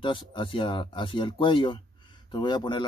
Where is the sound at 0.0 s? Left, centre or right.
Centre.